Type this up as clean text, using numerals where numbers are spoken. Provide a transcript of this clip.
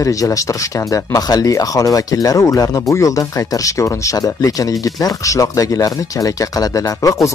Rejalashtirishgandi. Mahalliy aholi vakillari ularni bu yo'ldan qaytarishga urinishadi, lekin yigitlar qishloqdagilarni kalaka qiladilar va.